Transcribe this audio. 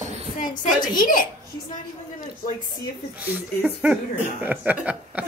Sanj, eat it. She's not even gonna like see if it is food or not.